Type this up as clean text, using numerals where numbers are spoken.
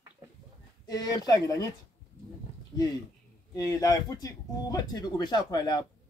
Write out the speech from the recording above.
Emhlangeni angithi? Ye. La futhi uMathebe ubehlala khona lapho.